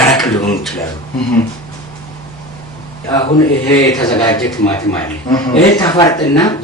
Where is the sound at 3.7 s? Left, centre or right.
Centre.